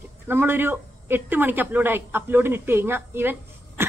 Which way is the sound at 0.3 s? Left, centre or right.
Right.